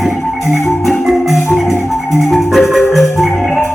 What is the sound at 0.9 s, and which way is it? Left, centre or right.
Marimba, centre.